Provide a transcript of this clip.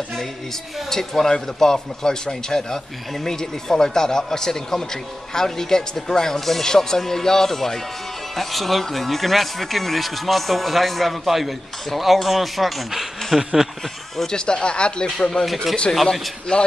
He's tipped one over the bar from a close range header and immediately followed that up. I said in commentary, how did he get to the ground when the shot's only a yard away? Absolutely. You're going to have to forgive me this because my daughter's aiming to have a baby. So hold on a second. Well, just ad-lib for a moment or two.